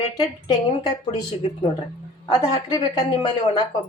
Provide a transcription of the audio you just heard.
Grated ತೆಂಗಿನಕಾಯಿ ಪುಡಿ ಸಿಗುತ್ತೆ ನೋಡ್ರಿ, ಅದು ಹಾಕ್ರಿ. ಬೇಕಾದ್ರೆ ನಿಮ್ಮಲ್ಲಿ ಒಣ ಕೊಬ್ಬರಿ.